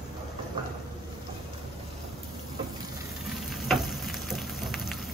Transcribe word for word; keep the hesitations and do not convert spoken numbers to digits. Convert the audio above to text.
(no speech)